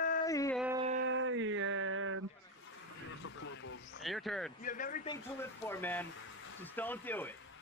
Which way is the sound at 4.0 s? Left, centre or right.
Centre.